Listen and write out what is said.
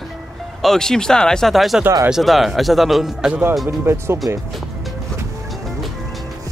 Oh, ik zie hem staan. Hij staat daar. Hij staat daar. Hij staat daar. Hij staat daar, ik ben hier bij het stoplicht.